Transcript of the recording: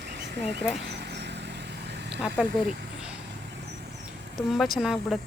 ಸ್ನೇಹಿತರೆ, apple berry ತುಂಬ ಚೆನ್ನಾಗಿ ಬಿಡುತ್ತೆ.